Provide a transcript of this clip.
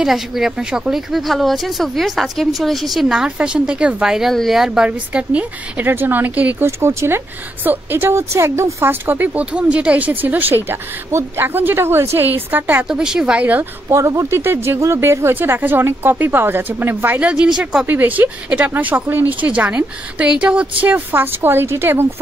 আশা করি আপনারা সকলেই খুবই ভালো আছেন। সো ভিউয়ার্স, আজকে আমি চলে এসেছি নাহার ফ্যাশন থেকে viral layer Barbie skirt নিয়ে। এটার জন্য অনেকে রিকোয়েস্ট করছিলেন। সো এটা হচ্ছে একদম ফার্স্ট কপি, প্রথম যেটা এসেছিল সেইটা। এখন যেটা হয়েছে, এই স্কার্টটা এত বেশি ভাইরাল, পরবর্তীতে যেগুলো বের হয়েছে দেখা যায় অনেক কপি পাওয়া যাচ্ছে, মানে ভাইরাল জিনিসের কপি বেশি, এটা আপনারা সকলেই নিশ্চয়ই জানেন। তো এইটা হচ্ছে ফার্স্ট কোয়ালিটিটা এবং